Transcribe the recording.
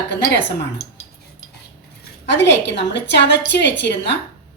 രസമാണ്. അതിലേക്ക് നമ്മൾ ചതച്ച് വെച്ചിരുന്ന